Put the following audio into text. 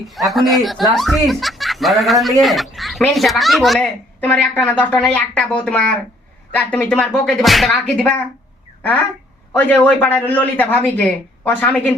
এখনই লাস্টিস বাজার করার লিগে। মেন সাহেব কি বলে, তোমার একটা না দশটা না একটা বউ তোমার, তা তুমি তোমার বউকে দিবা না তো কাকে দিবা? হ্যাঁ, ওই যে ওই পাড়ার ললিতা ভাবিকে, ও স্বামী কিন্তু।